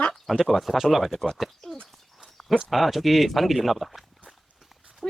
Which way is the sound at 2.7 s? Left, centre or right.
Centre.